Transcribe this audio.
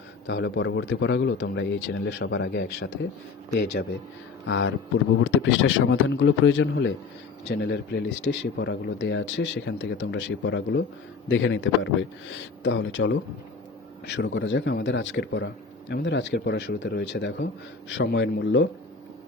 তাহলে পরবর্তী পড়াগুলো তোমরা এই চ্যানেলে সবার আগে একসাথে পেয়ে যাবে। আর পূর্ববর্তী পৃষ্ঠার সমাধানগুলো প্রয়োজন হলে চ্যানেলের প্লেলিস্টে সেই পড়াগুলো দেওয়া আছে, সেখান থেকে তোমরা সেই পড়াগুলো দেখে নিতে পারবে। তাহলে চলো শুরু করা যাক আমাদের আজকের পড়া। আমাদের আজকের পড়া শুরুতে রয়েছে দেখো সময়ের মূল্য।